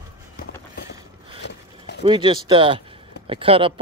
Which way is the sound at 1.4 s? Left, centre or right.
Left.